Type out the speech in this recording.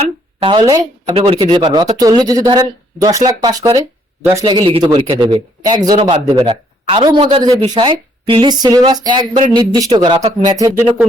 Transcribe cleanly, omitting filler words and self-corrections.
তাহলে আপনি পরীক্ষা দিতে পারবেন। অর্থাৎ 40 যদি ধরেন 10 লাখ পাশ করে, 10 লাখে লিখিত পরীক্ষা দেবে, একজনও বাদ দেবে না। আরো মজার যে বিষয়, প্রিলিস সিলেবাস একবারে নির্দিষ্ট করা, অর্থাৎ ম্যাথের জন্য কোন